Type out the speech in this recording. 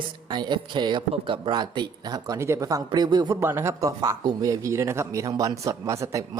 SIFK ครับพบกับราตินะครับก่อนที่จะไปฟังพรีวิวฟุตบอลนะครับก็ฝากกลุ่ม VIP ด้วยนะครับมีทั้งบอลสดบอลสเต็ป